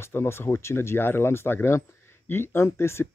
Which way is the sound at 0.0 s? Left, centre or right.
Left.